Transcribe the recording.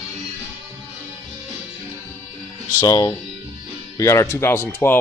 So we got our 2012